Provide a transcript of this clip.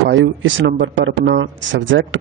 5 इस नंबर पर अपना सब्जेक्ट।